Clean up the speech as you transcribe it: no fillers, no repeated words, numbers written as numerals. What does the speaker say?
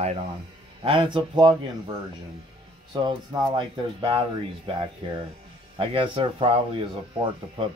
On. And it's a plug-in version, so it's not like there's batteries back here. I guess there probably is a port to put